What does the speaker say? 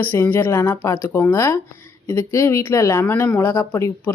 செஞ்சிடலான்னா பார்த்துக்கோங்க. இதுக்கு வீட்டில் லெமனு, மிளகாப்பொடி, உப்பு.